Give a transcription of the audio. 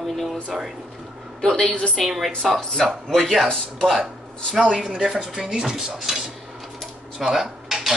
Domino's or anything. Don't they use the same red sauce? No. Well, yes, but smell even the difference between these two sauces. Smell that?